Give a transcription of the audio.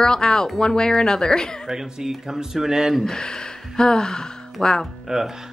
Girl out one way or another. Pregnancy comes to an end. Wow. Ugh.